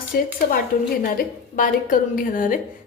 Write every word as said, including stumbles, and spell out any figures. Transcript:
असेच वाटून घेणार आहे, बारीक करून घेणार आहे.